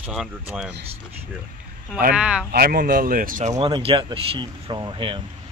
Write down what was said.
100 lambs this year. Wow. I'm on the list. I want to get the sheep from him.